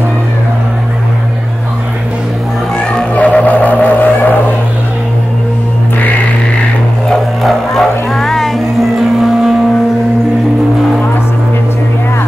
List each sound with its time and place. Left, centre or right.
3.2 s music: left
7.1 s music: centre